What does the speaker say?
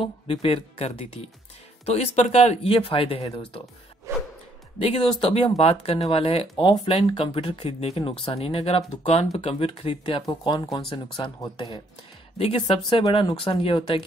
Repair कर दी थी। तो इस प्रकार ये फायदे हैं दोस्तों। देखिए दोस्तों, अभी हम बात करने वाले हैं ऑफलाइन कंप्यूटर खरीदने के नुकसान, यानी अगर आप दुकान पर कंप्यूटर खरीदते हैं आपको कौन कौन से नुकसान होते हैं। देखिए, सबसे बड़ा नुकसान यह होता है कि